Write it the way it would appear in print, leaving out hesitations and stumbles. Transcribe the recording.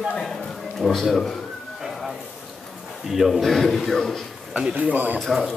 What's up? Yo. Yo. I need my guitar.